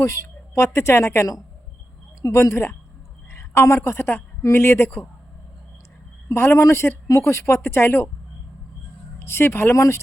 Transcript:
পড়তে চায় না কেন? বন্ধুরা, আমার কথাটা মিলিয়ে দেখো। ভালো মানুষের মুখোশ পরতে চাইলেও সেই ভালো মানুষটা।